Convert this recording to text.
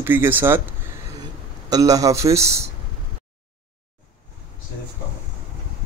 के साथ। अल्लाह हाफिज़। सेव।